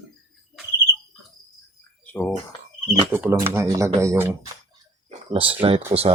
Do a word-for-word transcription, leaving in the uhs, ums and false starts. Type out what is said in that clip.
So, dito ko lang nailagay yung flashlight ko sa.